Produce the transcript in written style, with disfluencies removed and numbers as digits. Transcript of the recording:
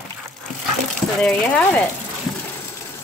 So there you have it.